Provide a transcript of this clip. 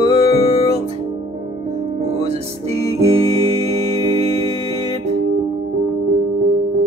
World was asleep.